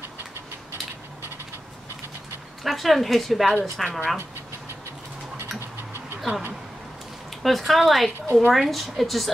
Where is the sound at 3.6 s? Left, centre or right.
Centre.